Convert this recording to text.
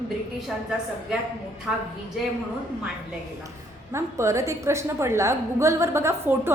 ब्रिटिशांचा सगळ्यात मोठा विजय म्हणून मानला गेला. मॅम, परत एक प्रश्न पडला. गुगलवर बघा फोटो.